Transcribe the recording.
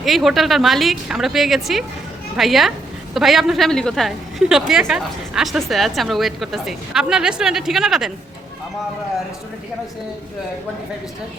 এই হোটেলটার মালিক আমরা পেয়ে গেছি, ভাইয়া। তো ভাইয়া, আপনার ফ্যামিলি কোথায়? আপনি একা আসতেছে? আচ্ছা, আমরা ওয়েট করতেছি। আপনার রেস্টুরেন্টের ঠিকানাটা দেন। আমার রেস্টুরেন্টের ঠিকানা হচ্ছে 25 স্ট্রিট।